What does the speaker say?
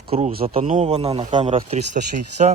Круг затонована, на камерах 360.